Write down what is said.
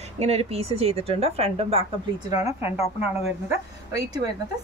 ഇങ്ങനെ ഒരു പീസ് ചെയ്തിട്ടുണ്ട്. ഫ്രണ്ടും ബാക്കും പ്ലീറ്റഡ് ആണ്. ഫ്രണ്ട് ഓപ്പൺ ആണ് വരുന്നത്. റേറ്റ് വരുന്നത്.